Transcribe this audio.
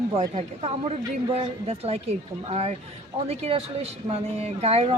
বয় থাকে, তো আমারও ড্রিম বয় that's like এরকম। আর অনেকের আসলে মানে গায়ের।